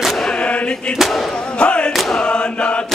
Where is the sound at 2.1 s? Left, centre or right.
Centre.